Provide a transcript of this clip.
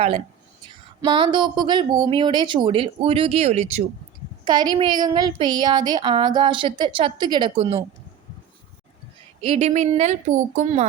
മാന്തോപ്പുകൾ ഭൂമിയുടെ ചൂടിൽ ഉരുകിയൊലിച്ചു. കരിമേഘങ്ങൾ പെയ്യാതെ ആകാശത്ത് ചത്തുകിടക്കുന്നു. ഇടിമിന്നൽ പൂക്കും.